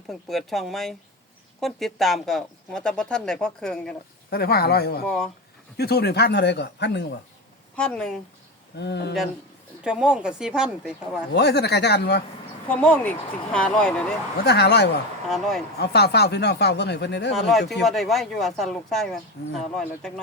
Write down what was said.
เพิ่งเปิดช่องใหม่ คนติดตามก็มาแต่บ่ทันได้พอเครื่องกันหรอก เท่าไหร่พ่อ500บ่ บ่ YouTube นี่พันเท่าไหร่ก็1,000บ่ 1,000 เออ ยันชั่วโมงก็4,000ติเขาว่า โอ้ยสถานการณ์จักอันวะ ชั่วโมงนี่สิ500แล้วเด้ ว่าแต่500บ่ 500 เอาฟ้าวฟ้าวพี่น้องฟ้าวเบิ่งให้เพิ่นได้เด้อ 500ถือว่าได้ไว้อยู่ว่าสั่นลูกชายว่า500แล้วจักหน่อย